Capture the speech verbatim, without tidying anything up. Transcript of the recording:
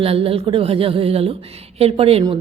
লাল লাল করে ভাজা হয়ে গেল। এরপরে এর মধ্যে।